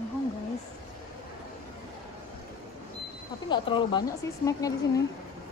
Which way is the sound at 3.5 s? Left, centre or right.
Centre.